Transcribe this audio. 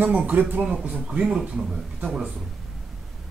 건 그래 풀어놓고서 그림으로 푸는 거예요. 피타고라스로.